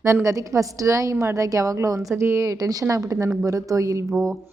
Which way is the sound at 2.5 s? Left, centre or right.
Right.